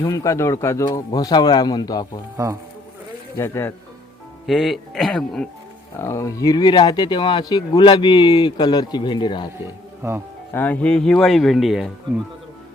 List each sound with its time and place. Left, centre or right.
0.0 s speech: centre
3.3 s speech: centre
10.0 s speech: centre
10.5 s speech: centre